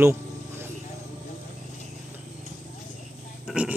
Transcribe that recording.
Luôn.